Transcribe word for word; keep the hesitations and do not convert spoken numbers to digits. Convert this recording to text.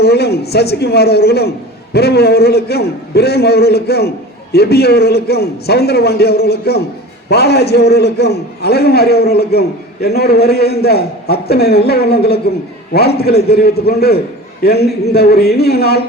அவர்களும், சசிகுமார் அவர்களும், பிரபு அவர்களுக்கும், பிரேம் அவர்களுக்கும், எபி அவர்களுக்கும், சவுந்தரபாண்டி அவர்களுக்கும், பாலாஜி அவர்களுக்கும், அழகுமாரி அவர்களுக்கும், என்னோடு வருகை இந்த அத்தனை நல்ல உள்ளங்களுக்கும் வாழ்த்துக்களை தெரிவித்துக் கொண்டு என் இந்த ஒரு இனிய நாள்.